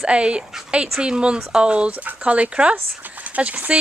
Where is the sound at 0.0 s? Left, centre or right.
Right.